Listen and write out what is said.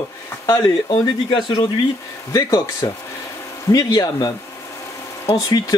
Allez, on dédicace aujourd'hui Vecox, Myriam, ensuite